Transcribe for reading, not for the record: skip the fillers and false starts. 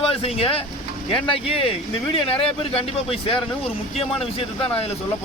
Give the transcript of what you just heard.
செய்யுங்க. ஏன்னாக்கி இந்த வீடியோ நிறைய பேர் கண்டிப்பாக போய் சேரணும். ஒரு முக்கியமான விஷயத்தை தான் நான் இதில் சொல்ல.